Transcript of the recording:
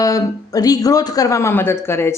રીગ્રોથ કરવામાં મદદ કરે.